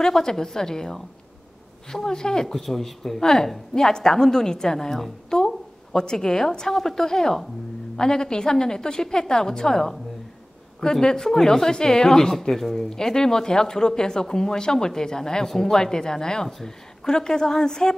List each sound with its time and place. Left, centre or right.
0.0 s speech: centre